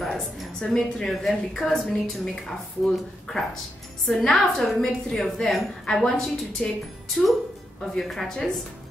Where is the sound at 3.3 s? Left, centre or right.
Centre.